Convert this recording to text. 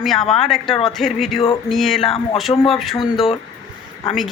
আমি আবার একটা রথের ভিডিও নিয়ে এলাম, অসম্ভব সুন্দর। আমি।